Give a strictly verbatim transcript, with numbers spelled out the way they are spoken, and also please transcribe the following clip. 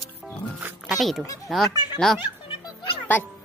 काटेगी तू। No no पर।